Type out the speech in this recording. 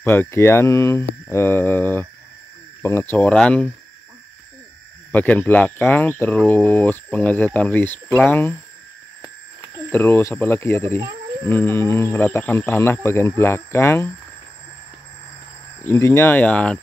bagian pengecoran bagian belakang, terus pengecatan risplang, terus apa lagi ya tadi, ratakan tanah bagian belakang. Intinya ya